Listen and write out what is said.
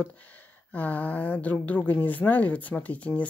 Друг друга не знали. Вот смотрите,